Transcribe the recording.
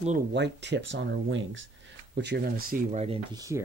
Little white tips on her wings, which you're going to see right into here.